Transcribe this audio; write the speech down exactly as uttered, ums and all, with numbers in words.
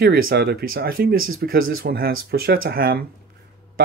Curious sourdough pizza. I think this is because this one has bruschetta ham,